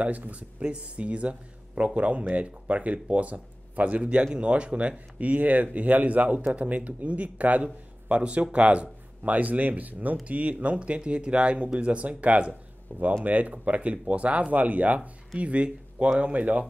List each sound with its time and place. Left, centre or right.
0.0 s speech: right
7.6 s speech: right